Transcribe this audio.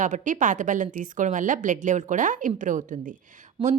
కాబట్టి పాత బెల్లం తీసుకోవడం వల్ల బ్లడ్ లెవెల్ కూడా ఇంప్రూవ్ అవుతుంది. ముందు.